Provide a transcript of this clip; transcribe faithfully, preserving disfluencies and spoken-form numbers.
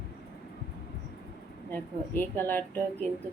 দেখো, এই কালারটাও কিন্তু।